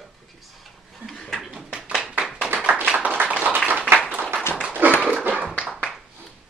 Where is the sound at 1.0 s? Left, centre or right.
Centre.